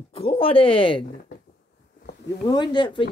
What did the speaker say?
Gordon! You ruined it for